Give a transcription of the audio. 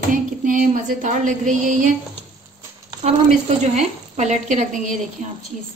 देखें कितने मज़ेदार लग रही है ये। अब हम इसको जो है पलट के रख देंगे। ये देखें आप चीज़।